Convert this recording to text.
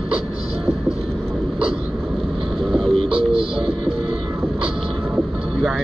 How we do. You got